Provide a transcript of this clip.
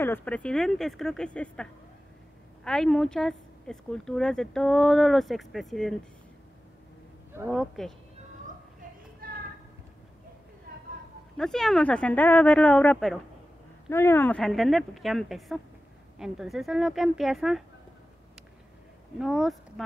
De los presidentes, creo que es esta. Hay muchas esculturas de todos los expresidentes. Ok. Nos íbamos a sentar a ver la obra, pero no le íbamos a entender porque ya empezó. Entonces, en lo que empieza, nos vamos.